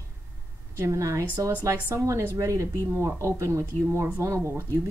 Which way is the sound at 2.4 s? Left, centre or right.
Right.